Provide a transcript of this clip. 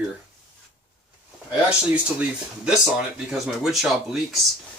Here. I actually used to leave this on it because my woodshop leaks.